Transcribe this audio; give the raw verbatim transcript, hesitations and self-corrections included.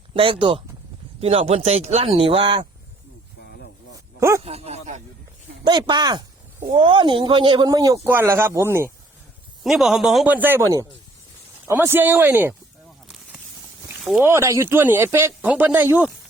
ได้จักตัว พี่น้องเพิ่นใส่ลั่นนี่ว่า ฮะ ได้ปลาโอ้นี่พ่อใหญ่เพิ่นมายกก่อนล่ะครับ ผมนี่ นี่บ่ของบ่ของเพิ่นใส่บ่นี่ เอามาเสียงยังไงนี่ โอ้ได้อยู่ตัวนี่ไอ้เป๊กของเพิ่นได้อยู่